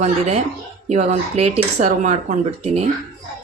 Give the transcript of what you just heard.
ಬಂದಿದೆ. ಇವಾಗ ಒಂದು ಪ್ಲೇಟಿಗೆ ಸರ್ವ್ ಮಾಡ್ಕೊಂಡು ಬಿಡ್ತೀನಿ.